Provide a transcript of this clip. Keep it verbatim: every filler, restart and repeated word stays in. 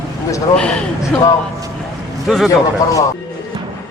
Міжнародних справ Дуже добре. Європарламенту.